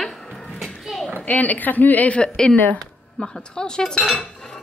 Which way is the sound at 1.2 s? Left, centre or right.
Left.